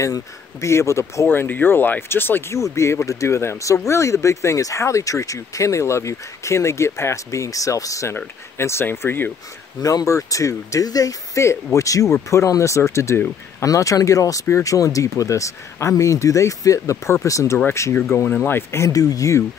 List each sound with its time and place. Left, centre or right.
0.0 s speech: left
1.3 s speech: left
2.5 s speech: left
8.5 s speech: left
9.8 s speech: left
10.0 s speech: left
11.3 s speech: left
18.3 s speech: left
18.7 s speech: left